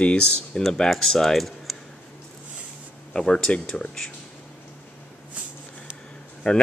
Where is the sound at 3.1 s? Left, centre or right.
Centre.